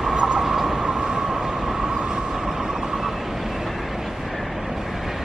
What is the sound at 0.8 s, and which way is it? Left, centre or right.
Train, right.